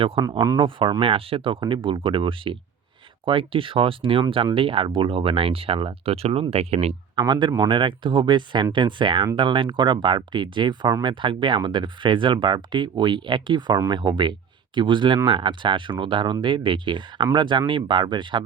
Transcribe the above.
যখন অন্য ফর্মে আসে তখনই ভুল করে বসি। কয়েকটি সহজ নিয়ম জানলেই আর ভুল হবে না ইনশাল্লাহ। তো চলুন দেখে নিই। আমাদের মনে রাখতে হবে, সেন্টেন্সে আন্ডারলাইন করা ভার্বটি যেই ফর্মে থাকবে, আমাদের ফ্রেজাল ভার্বটি ওই একই ফর্মে হবে। কি বুঝলেন না? আচ্ছা, আসুন উদাহরণ দিয়ে দেখি। আমরা জানি ভার্বের